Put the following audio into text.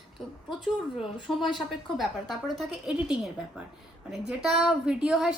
তো প্রচুর সময় সাপেক্ষ ব্যাপার। তারপরে থাকে এডিটিংয়ের ব্যাপার, মানে যেটা ভিডিও হয়।